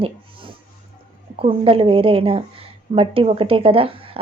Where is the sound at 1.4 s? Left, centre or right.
Right.